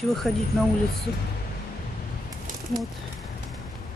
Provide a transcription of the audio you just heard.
Выходить на улицу. Вот.